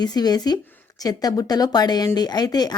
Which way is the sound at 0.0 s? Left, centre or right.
Centre.